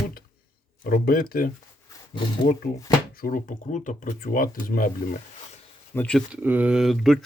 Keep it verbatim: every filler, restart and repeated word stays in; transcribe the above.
Робити роботу шурупокрута, працювати з меблями. Значить, е, до